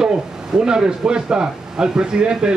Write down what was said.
Una respuesta al presidente.